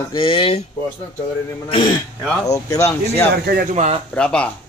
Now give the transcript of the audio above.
Oke. Bosnya dolar ini menang ya. Oke, Bang, siap. ini Harganya cuma berapa?